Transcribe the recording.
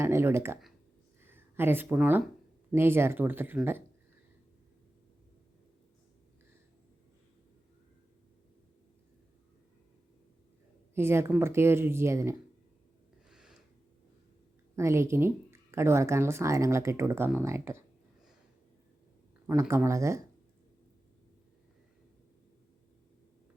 ആണെങ്കിലും എടുക്കാം. അര സ്പൂണോളം നെയ്യ് ചേർത്ത് കൊടുത്തിട്ടുണ്ട്. നെയ്യ് ചേർക്കുമ്പോൾ പ്രത്യേക ഒരു രുചി അതിന്. അതിലേക്കിനി കടുവറക്കാനുള്ള സാധനങ്ങളൊക്കെ ഇട്ട് കൊടുക്കാം നന്നായിട്ട്. ഉണക്കമുളക്,